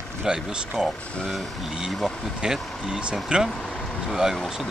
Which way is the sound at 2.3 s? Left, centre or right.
Centre.